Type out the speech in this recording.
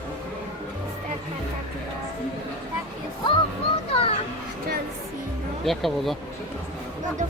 Jest taka, tak jest. O, woda! Chelsea, no. Jaka woda? No do